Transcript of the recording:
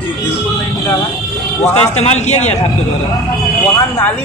बिल्कुल नहीं मिला है। उसका इस्तेमाल किया गया था आपके द्वारा? वहाँ नाली।